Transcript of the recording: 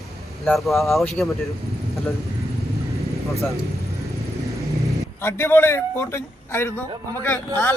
എല്ലാവർക്കും ആഘോഷിക്കാൻ പറ്റിയൊരു നല്ലൊരു പ്രോത്സാഹനം. അടിപൊളി ബോട്ടിംഗ് ആയിരുന്നു. നമുക്ക്.